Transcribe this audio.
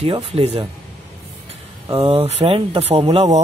Of laser. Friend, the formula